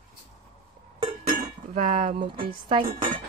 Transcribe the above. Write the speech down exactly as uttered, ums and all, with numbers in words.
Và một cái xanh.